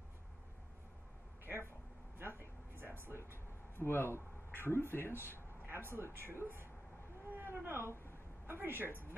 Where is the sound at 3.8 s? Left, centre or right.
Left.